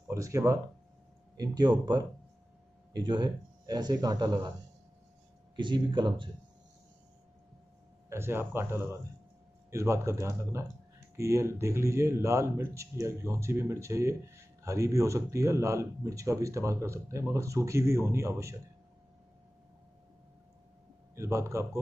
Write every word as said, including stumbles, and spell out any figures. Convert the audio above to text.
और इसके बाद इनके ऊपर ये जो है ऐसे कांटा लगा दें, किसी भी कलम से ऐसे आप कांटा लगा दें। इस बात का ध्यान रखना है कि ये देख लीजिए, लाल मिर्च या कौन सी भी मिर्च है, ये हरी भी हो सकती है, लाल मिर्च का भी इस्तेमाल कर सकते हैं, मगर सूखी भी होनी आवश्यक है। इस बात का आपको।